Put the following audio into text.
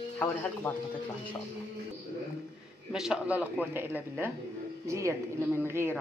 هوريها لكم بعد ما تطلع ان شاء الله. ما شاء الله لا قوة الا بالله. ديت اللي من غير.